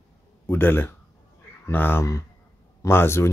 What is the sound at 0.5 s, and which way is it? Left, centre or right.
A man's voice, left.